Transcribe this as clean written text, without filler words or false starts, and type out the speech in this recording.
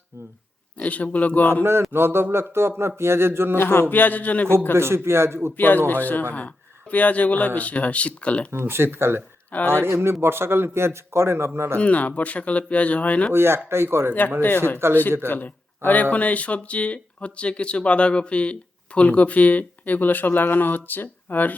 এইসবগুলো গম। আপনার নওদা ব্লক তো আপনার পেঁয়াজের জন্য তো হ্যাঁ, পেঁয়াজের জন্য বিখ্যাত। খুব বেশি পেঁয়াজ উৎপন্ন হয় পেঁয়াজ বেশি, ওখানে। হ্যাঁ, পেঁয়াজ এগুলো বেশি হয় শীতকালে। শীতকালে। আর এমনি বর্ষাকালীন পেঁয়াজ করেন আপনারা? না, বর্ষাকালে পেঁয়াজ হয় না। ওই একটাই করেন, মানে একটাই হয় শীতকালে যেটা। শীতকালে। আর এখন এই সবজি হচ্ছে কিছু বাঁধাকপি, ফুলকপি, এগুলো সব লাগানো হচ্ছে। আর।